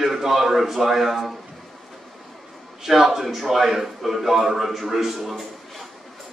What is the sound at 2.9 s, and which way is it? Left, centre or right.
A man's voice, centre.